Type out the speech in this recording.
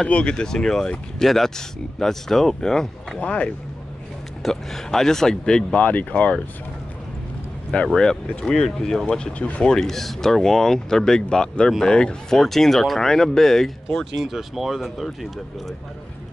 Look at this and you're like, Yeah, that's dope. Yeah. Why? I just like big body cars that rip. It's weird because you have a bunch of 240s. They're long. They're big. They're big. 14s are kind of big. 14s are smaller than 13s, I feel like.